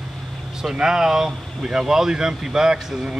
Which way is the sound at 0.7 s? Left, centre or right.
Centre.